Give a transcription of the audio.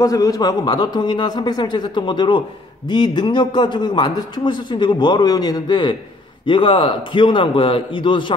교과서 외우지 말고 마더텅이나 337 했던 거대로 네 능력 가지고 이거 만들어서 충분히 쓸 수 있는데 이걸 뭐하러 외우니 했는데 얘가 기억난 거야. It was.